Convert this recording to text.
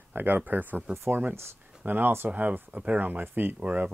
I got a pair for performance. And I also have a pair on my feet wherever